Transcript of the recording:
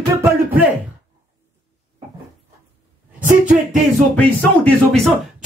Ne peux pas lui plaire. Si tu es désobéissant ou désobéissant,